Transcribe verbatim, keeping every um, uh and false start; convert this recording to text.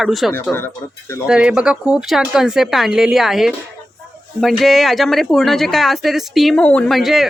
आणि काढू शकतो. आपण याला परत ते lock तर हे बघा, खूप छान कन्सेप्ट आणलेली आहे. म्हणजे याच्यामध्ये पूर्ण जे काय असते ते स्टीम होऊन म्हणजे.